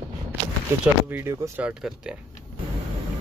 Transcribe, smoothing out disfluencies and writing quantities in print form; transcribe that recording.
तो चलो वीडियो को स्टार्ट करते हैं।